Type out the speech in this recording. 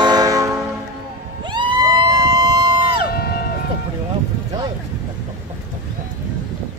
That's pretty loud for the jug.